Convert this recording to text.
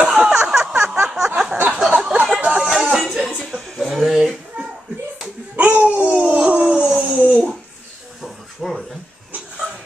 Ready? Ooh! I thought I swallow it then.